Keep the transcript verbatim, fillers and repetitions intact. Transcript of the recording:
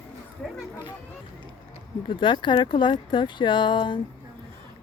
Bu da karakulak tavşan.